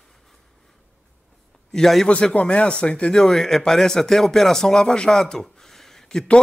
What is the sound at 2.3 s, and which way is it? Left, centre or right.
Speech, left.